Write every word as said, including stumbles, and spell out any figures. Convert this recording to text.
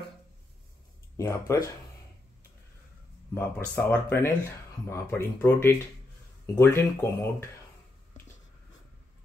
यहाँ पर वहाँ पर शावर पैनल, वहाँ पर imported golden commode.